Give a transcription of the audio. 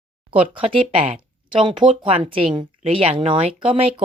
กฎข้อที่ 8 จงพูดความจริง หรืออย่างน้อยก็ไม่โก